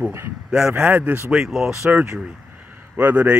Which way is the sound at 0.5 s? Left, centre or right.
Centre.